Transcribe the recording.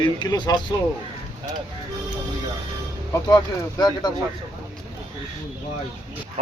3 kilo 700। কত আছে দেখ এটা বল।